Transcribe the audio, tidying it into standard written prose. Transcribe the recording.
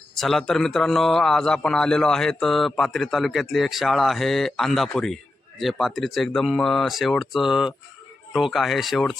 चला तर मित्रांनो, आज आपण आलेलो आहे तर पाथरी तालुक्यातली एक शाळा आहे अंधापुरी, जे पाथरीचं एकदम शेवटचं टोक आहे, शेवटचं.